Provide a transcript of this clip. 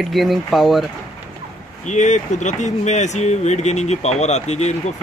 Gaining power. ये कुदरती में ऐसी वेट गेनिंग की पावर आती है कि इनको।